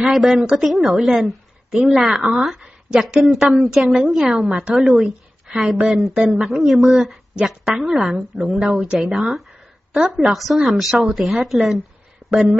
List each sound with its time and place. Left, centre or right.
0.1 s speech: centre
2.9 s speech: centre
3.6 s a woman's voice: centre
6.1 s speech: right
6.4 s speech: centre